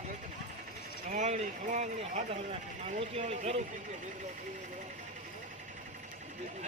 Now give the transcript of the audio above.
ખવાંગણી ખવાંગણી હાથ મોતી વાળી.